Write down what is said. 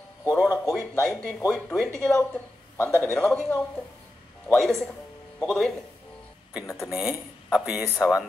Corona COVID-19 COVID-20 කියලා ආවොත් එහෙම, මන් දන්නේ වෙන නමකින් ආවොත් එහෙම වෛරස් එක මොකද වෙන්නේ? පින්නතුනේ, අපි මේ සවන්